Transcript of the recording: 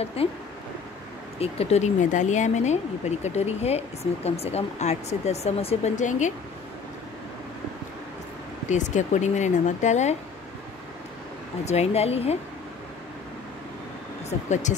करते हैं। एक कटोरी मैदा लिया है मैंने, ये बड़ी कटोरी है, इसमें कम से कम 8 से 10 समोसे बन जाएंगे। टेस्ट के अकॉर्डिंग मैंने नमक डाला है, अजवाइन डाली है। सबको अच्छे।